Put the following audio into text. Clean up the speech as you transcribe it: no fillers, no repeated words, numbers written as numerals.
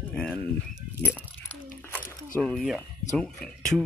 And yeah. So yeah. So two.